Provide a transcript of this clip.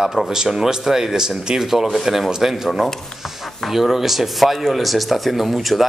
Profesión nuestra y de sentir todo lo que tenemos dentro, ¿no? Yo creo que ese fallo les está haciendo mucho daño.